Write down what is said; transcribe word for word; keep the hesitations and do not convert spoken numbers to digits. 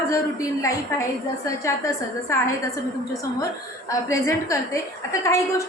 माझं routine life आहे, जसंच्या तसं, जसं आहे तसं मी तुमच्यासमोर प्रेझेंट करते. आता काही गोष्टी.